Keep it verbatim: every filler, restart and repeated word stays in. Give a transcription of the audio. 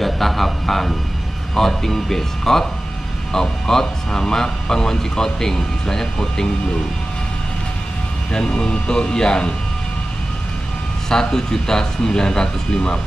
Tahapan coating base coat, top coat, sama pengunci coating, istilahnya coating blow. Dan untuk yang satu juta sembilan ratus lima.